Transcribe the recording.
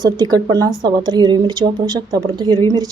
तिखटपणा असावा तर हिरवी मिरची वापरू शकता, परंतु हिरवी मिरची.